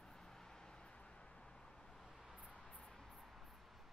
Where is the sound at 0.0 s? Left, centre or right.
Centre.